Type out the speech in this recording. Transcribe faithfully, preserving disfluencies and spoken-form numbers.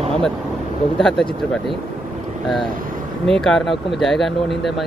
මම ගොවි තාත්තා චිත්‍රපටයෙන් මේ කාරණා ඔක්කොම ජය ගන්න ඕන හින්දා මම.